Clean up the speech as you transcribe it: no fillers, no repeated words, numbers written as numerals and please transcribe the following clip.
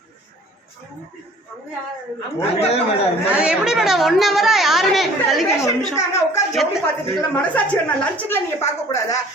அது எப்படி மேடம் 1 ஹவரா யாருமே தள்ளிக்கங்க ஒரு நிமிஷம். இருக்காங்க, உட்கார்ந்து ஜவுளி பார்த்துட்டு இருக்காங்க. மனசாட்சி வேணாம். லஞ்சுக்குள்ள நீங்க பார்க்க கூடாதா?